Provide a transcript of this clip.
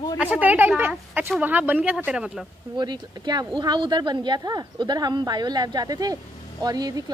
अच्छा तेरे टाइम पे, अच्छा वहाँ बन गया था तेरा मतलब? वो क्या, हाँ उधर बन गया था, उधर हम बायो लैब जाते थे और ये थी।